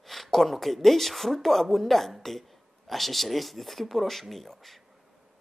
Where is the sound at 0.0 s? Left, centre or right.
Centre.